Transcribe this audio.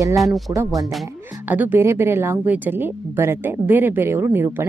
ಎಲ್ಲಾನು ಕೂಡ ಒಂದೇ. ಅದು ಬೇರೆ ಬೇರೆ ಲ್ಯಾಂಗ್ವೇಜಲ್ಲಿ ಬರುತ್ತೆ, ಬೇರೆ ಬೇರೆಯವರು ನಿರೂಪಣೆ.